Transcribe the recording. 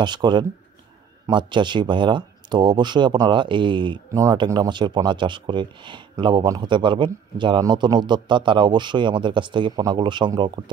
চাষ করেন মাছ চাষি ভাইয়েরা, তো অবশ্যই আপনারা এই নোনা ট্যাংরা মাছের পোনা চাষ করে লাভবান হতে পারবেন। যারা নতুন উদ্যোক্তা তারা অবশ্যই আমাদের কাছ থেকে পোনাগুলো সংগ্রহ করতে।